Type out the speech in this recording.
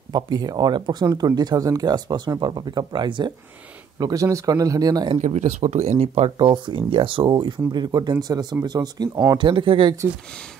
Puppy है और approximately 20,000 के आसपास में पर पपी का प्राइस है। Location is Karnal, Haryana and can be transport to any part of India. So if anybody required, then sell on screen. और ध्यान रखिएगा एक चीज़।